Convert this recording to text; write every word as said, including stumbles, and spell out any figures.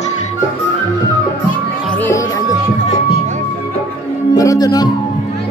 अरे राहू दे. परत देणार.